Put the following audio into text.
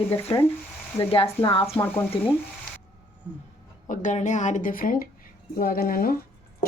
ಇದೆ ಫ್ರೆಂಡ್. ಈಗ ಗ್ಯಾಸ್ನ ಆಫ್ ಮಾಡ್ಕೊತೀನಿ. ಒಗ್ಗರಣೆ ಆರಿದೆ ಫ್ರೆಂಡ್. ಇವಾಗ ನಾನು.